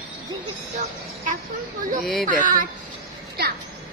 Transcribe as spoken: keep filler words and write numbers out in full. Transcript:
এই দেখো।